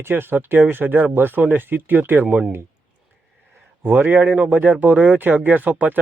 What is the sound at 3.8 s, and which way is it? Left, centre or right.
Speech, right.